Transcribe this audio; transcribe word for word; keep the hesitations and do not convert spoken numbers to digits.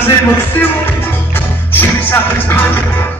ზემოთ ცდილობ, ჩემი სახლის ფანჯარა.